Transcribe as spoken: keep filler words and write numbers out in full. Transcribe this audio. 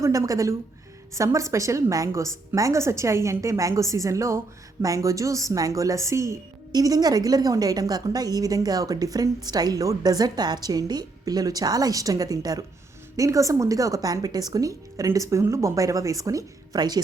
గుండమ్మ కథలు summer special mangoes. Mangoes వచ్చాయి అంటే మ్యాంగో సీజన్లో mango juice, mango lassi ఈ విధంగా రెగ్యులర్గా ఉండే ఐటెం కాకుండా ఈ విధంగా ఒక డిఫరెంట్ స్టైల్లో డెజర్ట్ తయారు చేయండి. పిల్లలు చాలా ఇష్టంగా తింటారు. దీనికోసం ముందుగా ఒక ప్యాన్ పెట్టేసుకుని రెండు స్పూన్లు బొంబాయి రవ్వ వేసుకుని ఫ్రై.